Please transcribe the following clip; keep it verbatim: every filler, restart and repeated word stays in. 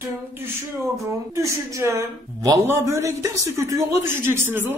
Düşüyorum, düşeceğim. Vallahi böyle giderse kötü yola düşeceksiniz.